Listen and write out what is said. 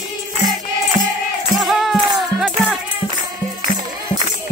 ओहो, गजब।